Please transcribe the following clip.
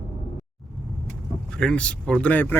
Friends, పొద్దున చెప్పిన.